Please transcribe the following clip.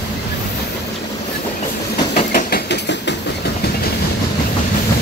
(no speech)